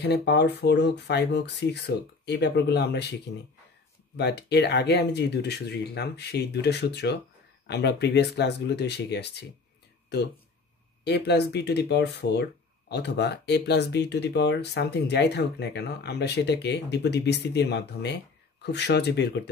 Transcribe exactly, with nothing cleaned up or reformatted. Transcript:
এখানে power four হোক, five হোক, সিক্স হোক, এই ব্যাপারগুলো আমরা শিখিনি। বাট এর আগে আমি যে দুটো সূত্র লিখলাম, সেই দুটো সূত্র আমরা প্রিভিয়াস ক্লাসগুলোতেও শিখে আসছি। তো A plus B to the power four অথবা A plus B to the power something যাই থাকুক না কেন, আমরা সেটাকে দ্বিপদী বিস্তৃতির মাধ্যমে খুব সহজে বের করতে।